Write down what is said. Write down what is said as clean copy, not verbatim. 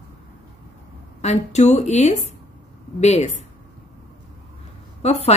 and 2 is base. അപ്പോൾ